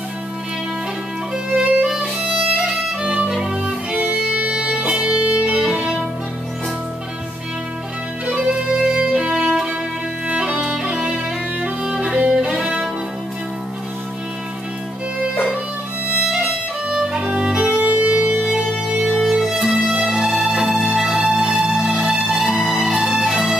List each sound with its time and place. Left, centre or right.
1.5 s music: right
3.3 s violin: centre
3.9 s music: right; by 5.9 s centre
8.3 s music: right
16.9 s violin: centre
17.6 s music: right
19.0 s music: centre
19.5 s music: centre